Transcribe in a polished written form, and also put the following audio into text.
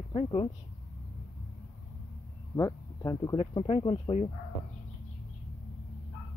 Pinecones. Well, time to collect some pinecones for you.